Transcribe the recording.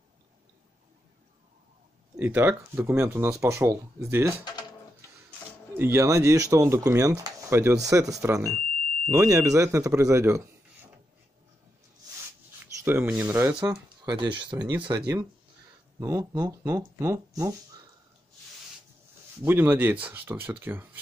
Итак, документ у нас пошел здесь. И я надеюсь, что он документ пойдет с этой стороны. Но не обязательно это произойдет. Что ему не нравится? Входящая страница 1. Ну, ну, ну, ну, ну. Будем надеяться, что все-таки.